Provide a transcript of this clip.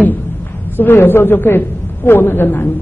是不是有时候就可以过那个难？